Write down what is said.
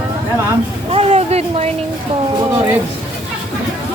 Yeah, ma'am. Hello, good morning po. Ribs.